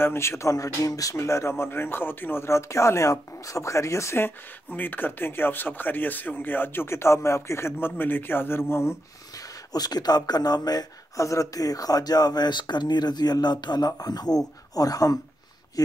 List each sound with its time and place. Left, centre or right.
0.0 s speech: left
1.1 s speech: left
4.6 s speech: left
9.7 s speech: left